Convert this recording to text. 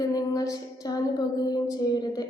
നിങ്ങൾ ചാഞ്ഞുപോകുകയും ചെയ്യരുത്.